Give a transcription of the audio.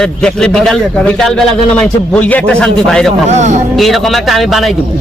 দেখলে বিকাল বেলা যেন মানুষ বইয়ে একটা শান্তি পায়, এইরকম একটা আমি বানাই দিব।